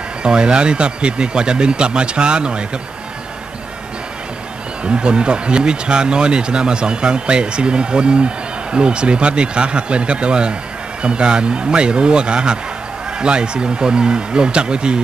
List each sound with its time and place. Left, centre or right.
0.2 s speech: right
4.8 s speech: right